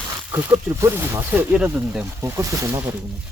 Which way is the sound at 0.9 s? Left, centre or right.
Right.